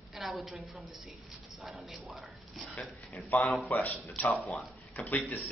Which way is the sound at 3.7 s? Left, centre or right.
Left.